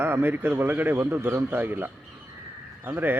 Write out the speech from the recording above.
ಅಮೇರಿಕದ ಒಳಗಡೆ ಒಂದು ದುರಂತ ಆಗಿಲ್ಲ. ಅಂದರೆ.